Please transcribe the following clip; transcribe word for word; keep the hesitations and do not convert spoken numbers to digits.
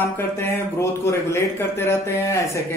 करते हैं, ग्रोथ को रेगुलेट करते रहते हैं। ऐसे।